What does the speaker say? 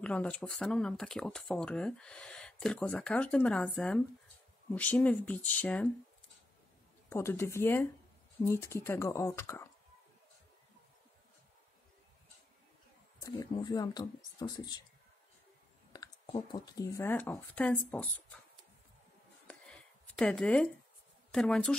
Wyglądać. Powstaną nam takie otwory, tylko za każdym razem musimy wbić się pod dwie nitki tego oczka. Tak jak mówiłam, to jest dosyć kłopotliwe. O, w ten sposób. Wtedy ten łańcuszek